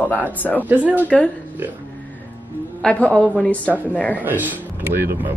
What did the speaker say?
All that, so doesn't it look good? Yeah. I put all of Winnie's stuff in there. Nice. Blade of my